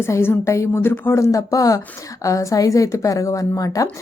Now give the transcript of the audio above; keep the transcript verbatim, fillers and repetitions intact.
Size ఉంటాయి, ముదిరిపోవడం తప్ప size అయితే పెరగవు అనమాట.